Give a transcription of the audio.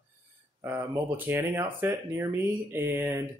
mobile canning outfit near me, and